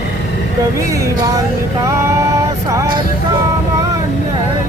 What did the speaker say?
कवी वाल्मिका सारिका मान्य.